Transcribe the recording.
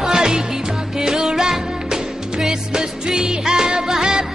Rocking around Christmas tree, have a happy.